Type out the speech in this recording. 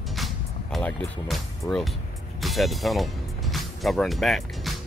I like this one though, for reals. Just had the tunnel cover on the back.